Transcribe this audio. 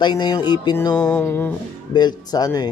Na yung ipin nung belt sa ano eh.